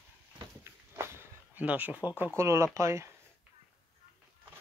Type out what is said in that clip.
Am dat și foc acolo la paie.